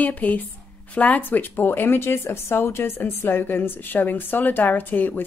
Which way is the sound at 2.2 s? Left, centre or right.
Left.